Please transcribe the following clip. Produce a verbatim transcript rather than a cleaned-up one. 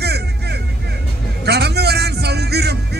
കടന്നു വരാൻ സൗകര്യം.